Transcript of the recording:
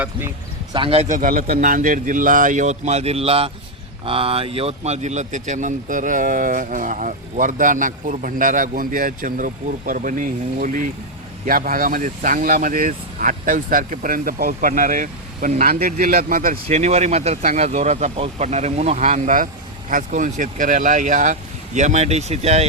बातमी सांगायचं झालं तर नांदेड जिल्हा, यवतमाळ जिल्हा, त्याच्यानंतर वर्धा, नागपूर, भंडारा, गोंदिया, चंद्रपूर, परभणी, हिंगोली या भागामध्ये चांगलामध्ये 28 तारखेपर्यंत पाऊस पडणार आहे. पण नांदेड जिल्ह्यात मात्र शनिवारी मात्र चांगला जोराचा पाऊस पडणार आहे. म्हणून हा अंदाज खास करून शेतकऱ्याला या MIDCच्या.